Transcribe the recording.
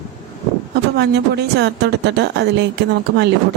അപ്പോൾ മഞ്ഞൾപ്പൊടി ചേർത്ത് കൊടുത്തിട്ട് അതിലേക്ക് നമുക്ക് മല്ലിപ്പൊടി.